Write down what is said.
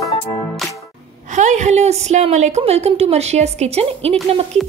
Hi, hello, அஸ்ஸலாமு அலைக்கும். Welcome to Marshiya's kitchen. இன்றைக்கி நம்ம